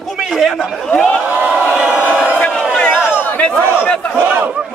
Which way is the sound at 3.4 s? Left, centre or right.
Left.